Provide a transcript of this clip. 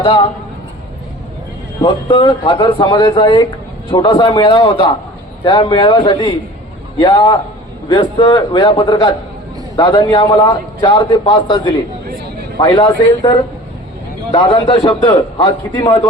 दादा फक्त ठाकर समाजाचा एक छोटासा मेळावा होता, त्या मेळाव्यासाठी या व्यस्त वेळापत्रकात दादांनी आम्हाला 4 ते 5 तास दिले. पाहिला असेल तर दादांचा शब्द हा किती महत्वाचा.